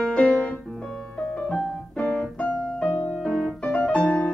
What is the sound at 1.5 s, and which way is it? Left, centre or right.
Piano, centre.